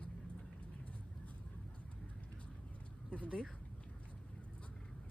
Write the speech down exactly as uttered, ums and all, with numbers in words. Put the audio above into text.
Вдих.